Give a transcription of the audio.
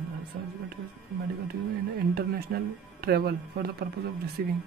Surgical medical international travel for the purpose of receiving.